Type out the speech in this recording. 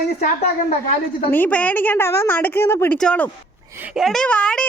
സ്റ്റാർട്ടാക്കണ്ട, കാല് വെച്ച്. നീ പേടിക്കണ്ട, അവൻ നടുക്കുന്ന് പിടിച്ചോളും. എടി വാടി.